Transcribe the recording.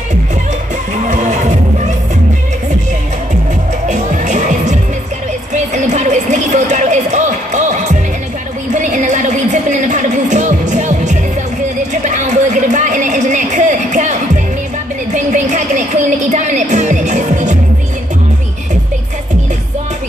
You know what, girl? Let me show you how to do it. It's mix, Moscato, it's friends in the bottle, it's Nicki full throttle, it's all. Swimming in the grotto, we winning in the lotto, we dipping in the pot of blue flow. Show, hitting so good, it's dripping on wood, get a ride in the engine that could go. Batman robbing it, bang bang cocking it, Queen Nicki dominant, prominent. It's me, Tracy and Ari. If they test me, they sorry.